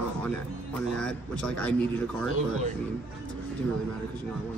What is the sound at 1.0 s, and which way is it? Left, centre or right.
Speech, centre.